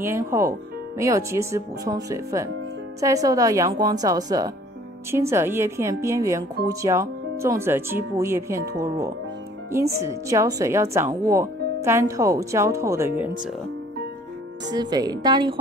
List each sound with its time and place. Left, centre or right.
0.0 s speech: centre
14.7 s speech: centre